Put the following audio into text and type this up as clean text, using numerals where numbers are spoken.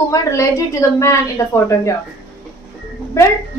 Woman related to the man in the photograph? Blood.